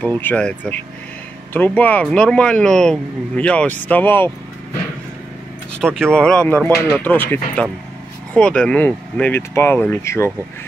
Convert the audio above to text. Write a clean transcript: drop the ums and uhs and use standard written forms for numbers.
Получається ж. Труба нормально, я ось ставав. 100 кг нормально, трошки там ходить, ну, не відпало нічого.